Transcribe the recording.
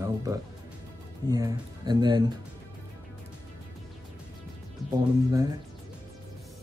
But yeah, and then the bottom there.